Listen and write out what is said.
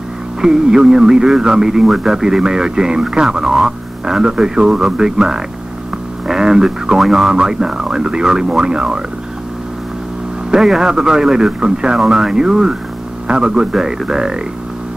Key union leaders are meeting with Deputy Mayor James Kavanaugh and officials of Big Mac. And it's going on right now into the early morning hours. There you have the very latest from Channel 9 News. Have a good day today.